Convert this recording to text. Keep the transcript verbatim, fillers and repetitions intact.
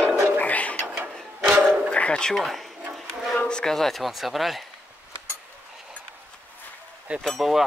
Хочу сказать, вон собрали. Это была.